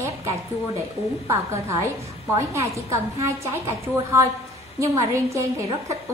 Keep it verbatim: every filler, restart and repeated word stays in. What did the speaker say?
Ép cà chua để uống vào cơ thể. Mỗi ngày chỉ cần hai trái cà chua thôi. Nhưng mà riêng Trang thì rất thích.